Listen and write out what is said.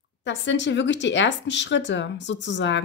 Das sind hier wirklich die ersten Schritte sozusagen.